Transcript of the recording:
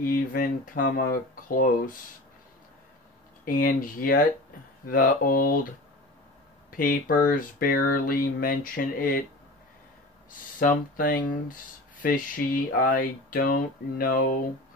Even come close. And yet the old papers barely mention it. Something's fishy. I don't know.